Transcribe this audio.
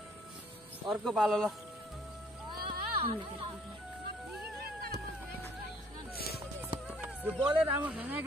अर्को पालो ल। यो बलै राम्रो छैन।